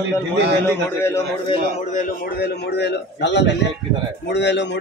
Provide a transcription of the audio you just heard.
3000, 3000, 3000, 3000, 3000, 3000, నల్ల 3000.